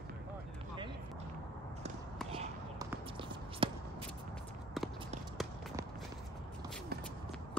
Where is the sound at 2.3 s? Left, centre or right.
Centre.